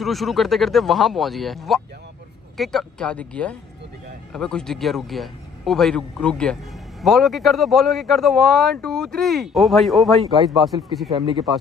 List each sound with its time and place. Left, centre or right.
0.0 s speech: centre
11.1 s speech: centre